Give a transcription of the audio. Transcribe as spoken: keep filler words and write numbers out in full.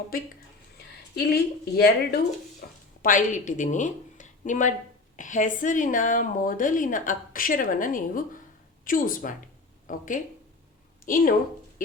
Topic. ಇಲ್ಲಿ ಎರಡು ಪೈಲ್ ಇಟ್ಟಿದ್ದೀನಿ. ನಿಮ್ಮ ಹೆಸರಿನ ಮೊದಲಿನ ಅಕ್ಷರವನ್ನು ನೀವು ಚೂಸ್ ಮಾಡಿ. ಓಕೆ, ಇನ್ನು.